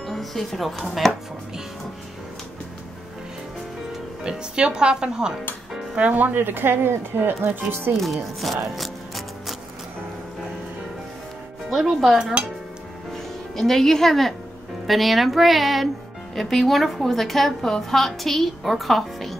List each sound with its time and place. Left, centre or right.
0.0 s speech: centre
4.2 s speech: centre
5.9 s speech: right
8.0 s a woman's voice: centre
8.7 s music: centre
11.7 s speech: centre
13.6 s a woman's voice: centre